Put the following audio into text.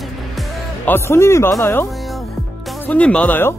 아, 손님이 많아요? 손님 많아요?